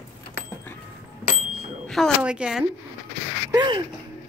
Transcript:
Hello again.